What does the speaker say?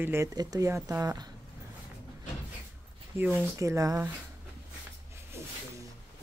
Toilet. Ito yata yung kila.